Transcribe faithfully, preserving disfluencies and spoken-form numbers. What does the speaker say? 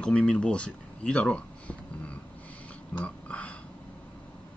猫耳の帽子。いいだろう。うん。な。